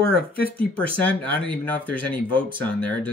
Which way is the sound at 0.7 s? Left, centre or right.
Centre.